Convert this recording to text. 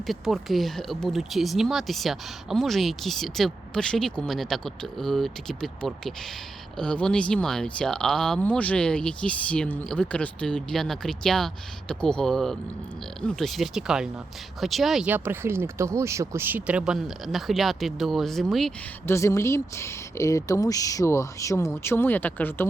Підпорки будуть зніматися, а може, якісь, це перший рік у мене так от такі підпорки, вони знімаються, а може, якісь використають для накриття такого, ну, тобто вертикально. Хоча я прихильник того, що кущі треба нахиляти до зими, до землі, тому що, чому я так кажу? Тому